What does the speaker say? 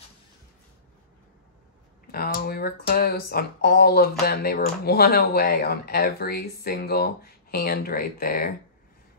Oh, we were close on all of them. They were one away on every single hand right there.